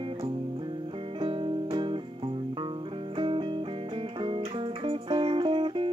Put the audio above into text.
(no speech)